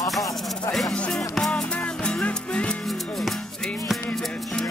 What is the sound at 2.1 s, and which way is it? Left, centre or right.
Music, left.